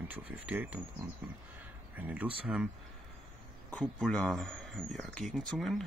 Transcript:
258 und unten eine Lussheim Cupola via Gegenzungen.